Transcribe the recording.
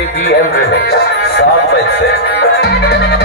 BM Remix 7 बजे।